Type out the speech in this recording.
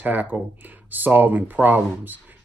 Tackle solving problems.